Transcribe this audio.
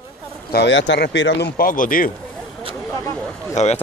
Todavía está respirando un poco, tío. Todavía está.